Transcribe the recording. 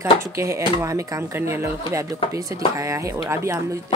दिखा चुके हैं एंड वहाँ में काम करने वालों को भी आप लोग को फिर से दिखाया है। और अभी हम लोग।